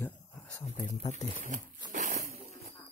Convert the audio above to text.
Sampai 4 deh.